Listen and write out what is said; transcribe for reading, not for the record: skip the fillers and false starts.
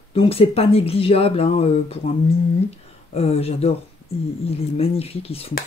Donc c'est pas négligeable, hein, pour un mini. J'adore. Il est magnifique, ils se font.